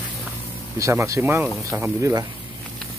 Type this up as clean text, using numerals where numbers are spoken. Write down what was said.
Bisa maksimal, alhamdulillah.